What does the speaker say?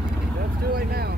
Well, it's too late now.